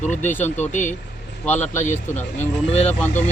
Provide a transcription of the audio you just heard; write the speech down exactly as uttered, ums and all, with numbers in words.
దురుద్దేశంతో వాళ్ళు అట్లా చేస్తున్నారు. మేము రెండు వేల పంతొమ్మిది.